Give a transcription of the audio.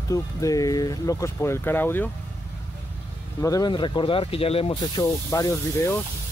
YouTube de Locos por el Car Audio. Lo deben recordar que ya le hemos hecho varios videos.